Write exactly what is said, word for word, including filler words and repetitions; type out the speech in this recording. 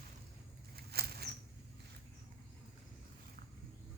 (no speech)